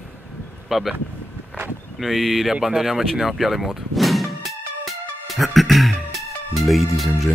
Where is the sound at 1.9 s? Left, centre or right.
Centre.